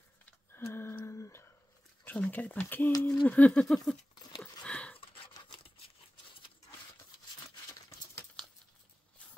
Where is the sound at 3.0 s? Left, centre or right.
Centre.